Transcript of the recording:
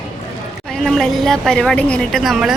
അങ്ങനെ നമ്മളെല്ലാ പരിപാടിയും കഴിഞ്ഞിട്ട് നമ്മൾ